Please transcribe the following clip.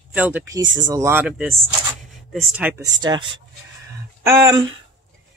Fell to pieces, a lot of this type of stuff.